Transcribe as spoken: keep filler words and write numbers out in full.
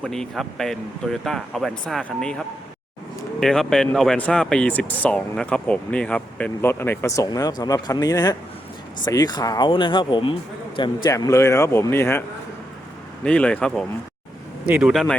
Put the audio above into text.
วันนี้ครับเป็น Toyota Avanza คันนี้ครับ นี่ครับเป็น Avanza ปี สิบสอง นะครับผมนี่ครับเป็นรถอเนกประสงค์นะครับสำหรับคันนี้นะฮะ สีขาวนะครับผมแจ่มๆเลยนะครับผมนี่ฮะ นี่เลยครับผม นี่ดูด้านใน